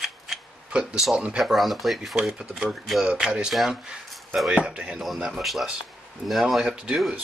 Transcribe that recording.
Put the salt and the pepper on the plate before you put the patties down. That way you have to handle them that much less. Now all I have to do is